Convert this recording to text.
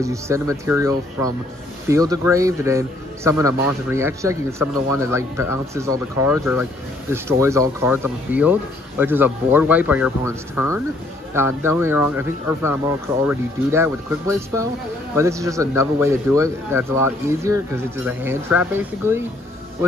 You send a material from field to grave to then summon a monster from the X deck. You can summon the one that like bounces all the cards or like destroys all cards on the field, which is a board wipe on your opponent's turn. Don't get me wrong, I think Earthbound Immortal could already do that with the quick play spell, but this is just another way to do it that's a lot easier because it's just a hand trap basically.